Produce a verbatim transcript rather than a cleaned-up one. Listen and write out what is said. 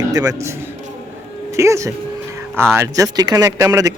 দেখতে পাচ্ছি, ঠিক আছে। আর জাস্ট এখানে একটা আমরা দেখতে।